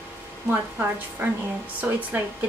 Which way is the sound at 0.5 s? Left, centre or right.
Right.